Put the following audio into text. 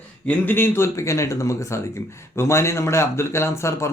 എന്തിനേയും തോൽപ്പിക്കാനായിട്ട് നമുക്ക് സാധിക്കും. ബഹുമാന്യ നമ്മുടെ അബ്ദുൽ കലാം സാർ.